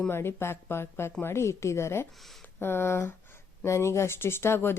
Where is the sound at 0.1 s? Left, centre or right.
Left.